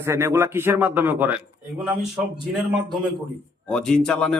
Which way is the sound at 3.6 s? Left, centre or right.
Centre.